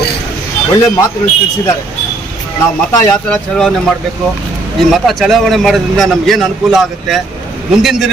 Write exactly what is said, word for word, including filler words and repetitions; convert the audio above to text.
ಒಳ್ಳೆ ಮಾತುಗಳು ತಿಳಿಸಿದ್ದಾರೆ. ನಾವು ಮತ ಯಾವ ಥರ ಚಲಾವಣೆ ಮಾಡಬೇಕು, ಈ ಮತ ಚಲಾವಣೆ ಮಾಡೋದ್ರಿಂದ ನಮ್ಗೇನು ಅನುಕೂಲ ಆಗುತ್ತೆ ಮುಂದಿನ ದಿನ.